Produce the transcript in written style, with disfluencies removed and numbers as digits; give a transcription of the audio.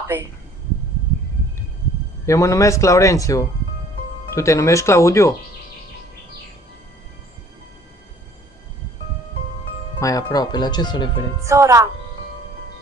Eu mă numesc Laurențiu. Tu te numești Claudiu? Mai aproape, la ce s-o referit? Sora.